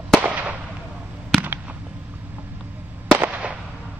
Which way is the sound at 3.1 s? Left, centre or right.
Right.